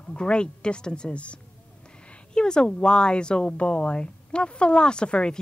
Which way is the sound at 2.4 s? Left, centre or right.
Centre.